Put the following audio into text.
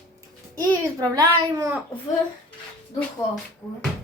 І відправляємо в духовку.